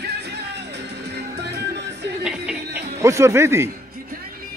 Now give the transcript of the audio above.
خش ورفيدي.